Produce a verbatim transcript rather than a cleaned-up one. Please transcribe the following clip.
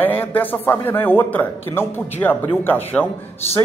É dessa família, não é outra, que não podia abrir o caixão sem